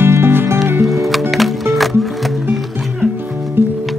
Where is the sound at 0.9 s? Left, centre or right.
Centre.